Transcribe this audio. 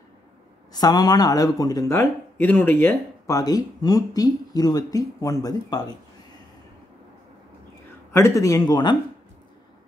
சமமான அளவு கொண்டிருந்தால் இதனுடைய பாகை 129 பாகை. அடுத்தது எண்கோணம்.